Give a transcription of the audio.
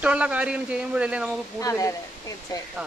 ഇഷ്ടമുള്ള കാര്യങ്ങൾ ചെയ്യുമ്പോഴല്ലേ നമുക്ക് കൂടുതൽ. തീർച്ചയായിട്ടും.